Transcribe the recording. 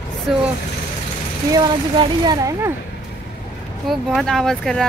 सो ये वाला जो गाड़ी जा रहा है ना, वो बहुत आवाज़ कर रहा।